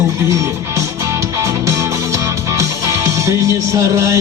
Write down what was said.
Убили. Ты не сарай.